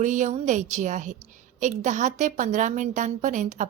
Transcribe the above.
येऊन द्यायची आहे. एक 10 ते 15 मिनिटांपर्यंत.